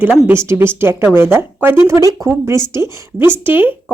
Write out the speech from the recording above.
দিলাম। বৃষ্টি বৃষ্টি একটা ওয়েদার, কয়েকদিন ধরেই খুব বৃষ্টি বৃষ্টি।